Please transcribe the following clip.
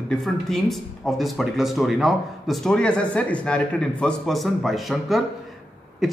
Different themes of this particular story. Now, the story, as I said, is narrated in first person by Shankar. It